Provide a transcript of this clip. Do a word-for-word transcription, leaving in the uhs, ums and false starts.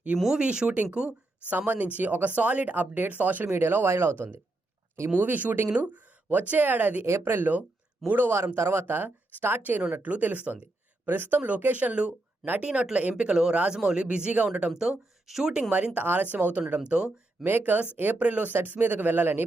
ఈ మూవీ షూటింగ్కు సంబంధించి ఒక solid update social మీడియాలో వైరల్ అవుతుంది. ఈ మూవీ షూటింగ్ను వచ్చే ఏడాది ఏప్రిల్లో మూడో వారం తర్వాత స్టార్ట్ చేయనున్నట్లు తెలుస్తోంది. ప్రస్తుతం లొకేషన్లు, నటీనటుల ఎంపికలో రాజమౌళి బిజీగా ఉండటంతో షూటింగ్ మరింత ఆలస్యం అవుతుండటంతో మేకర్స్ ఏప్రిల్లో సెట్స్ మీదకు వెళ్లాలని.